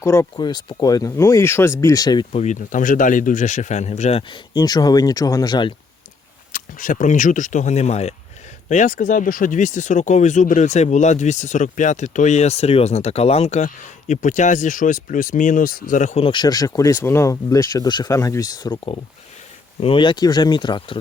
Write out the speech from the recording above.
Коробкою спокійно. Ну і щось більше відповідно. Там вже далі йдуть вже шифенги. Вже іншого ви нічого, на жаль, ще проміжуточного немає. Ну я сказав би, що 240-й зубр, оцей була 245, то є серйозна така ланка. І по тязі щось плюс-мінус за рахунок ширших коліс, воно ближче до шифенга 240. Ну, як і вже мій трактор.